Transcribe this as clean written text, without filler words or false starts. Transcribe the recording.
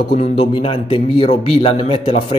Con un dominante Miro Bilan mette la freccia.